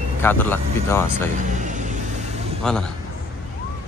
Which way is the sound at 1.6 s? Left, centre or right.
Centre.